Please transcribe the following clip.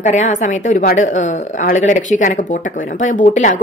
നമുക്കറിയാം ആ സമയത്ത് ഒരുപാട് ആളുകളെ രക്ഷിക്കാനൊക്കെ ബോട്ടൊക്കെ വരും. അപ്പൊ ബോട്ടിൽ.